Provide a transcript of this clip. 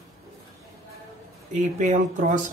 ए पे हम क्रॉस।